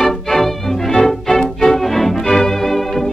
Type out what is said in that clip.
(no speech)